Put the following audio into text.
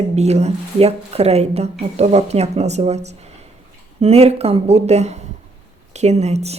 Біле, як крейда, ото вапняк називається. Ниркам буде кінець.